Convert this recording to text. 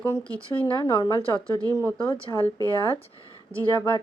এরকম কিছুই না, নর্মাল চচ্চড়ির মতো ঝাল পেঁয়াজ, জিরা বাটা।